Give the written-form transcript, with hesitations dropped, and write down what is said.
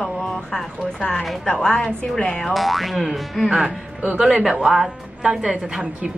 วค่ะโคไซแต่ว่าซิ่วแล้ว อ่ะเออก็เลยแบบว่าตั้งใจจะทำคลิป